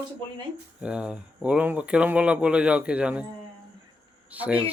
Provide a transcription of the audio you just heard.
বলি নাই। হ্যাঁ, ওরম কিরম বলা বলে যাও কে জানে। হ্যাঁ। সেলস।